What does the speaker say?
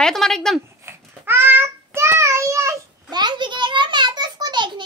है तुम्हारा एकदम। मैं तो इसको देखने।